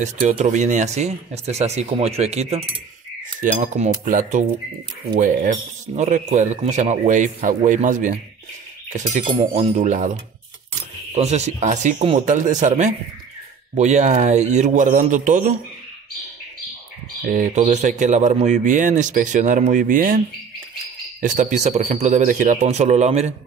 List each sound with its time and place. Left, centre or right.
0.0 s speech: right
11.1 s speech: right
17.3 s speech: right
21.2 s speech: right